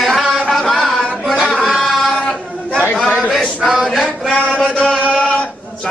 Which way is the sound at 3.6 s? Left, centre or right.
Centre.